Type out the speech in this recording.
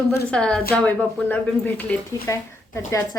जावई बापूंना पण भेटले, ठीक आहे. तर त्याच.